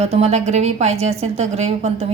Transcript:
तुम्हाला ग्रेव्ही पाहिजे असेल तर ग्रेव्ही पण तुम्ही.